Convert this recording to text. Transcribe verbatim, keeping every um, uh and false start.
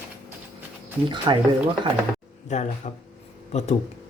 มีไข่ด้วยว่าไข่ได้แล้วครับปลาถูก